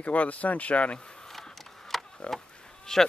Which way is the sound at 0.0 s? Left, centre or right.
Left.